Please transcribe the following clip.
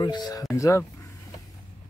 Works. Hands up.